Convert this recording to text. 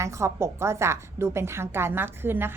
คอปกก็จะดูเป็นทางการมากขึ้นนะคะ